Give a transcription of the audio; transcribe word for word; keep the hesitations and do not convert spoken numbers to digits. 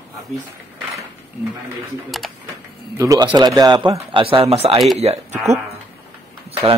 Habis. Memang legit tu. Dulu asal ada apa? Asal masak air je cukup. Ah. Sekarang.